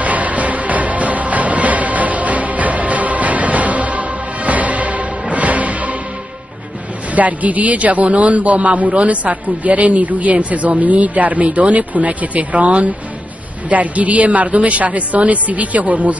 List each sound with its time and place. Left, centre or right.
0.0 s music: right
7.2 s a man's voice: right